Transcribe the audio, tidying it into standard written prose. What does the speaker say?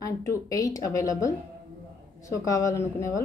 And 28 available. So కావాలనుకునే వాళ్ళు.